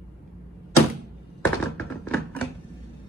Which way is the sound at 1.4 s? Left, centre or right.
Centre.